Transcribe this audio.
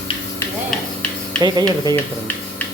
கை எடுத்துருங்க.